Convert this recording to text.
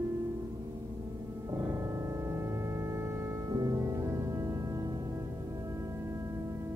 (no speech)